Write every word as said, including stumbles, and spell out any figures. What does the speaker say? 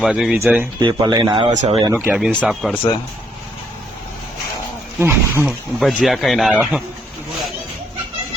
બાજુ વિજય પેપર લઈને આવ્યો છે, હવે એનું કેબિન સાફ કરશે. ભજીયા ખાઈને આવ્યો.